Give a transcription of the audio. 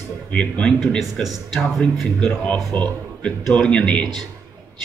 We are going to discuss towering figure of Victorian age,